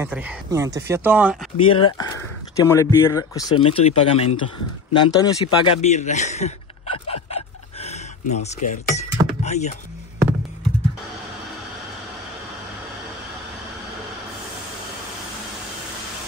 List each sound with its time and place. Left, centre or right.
0.0 s speech: centre
1.6 s speech: centre
4.9 s a sound: centre